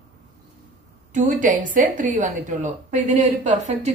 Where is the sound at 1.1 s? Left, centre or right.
Right.